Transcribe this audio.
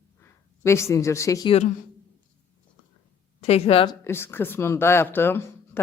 5 zincir çekiyorum. Tekrar üst kısmında yaptığım.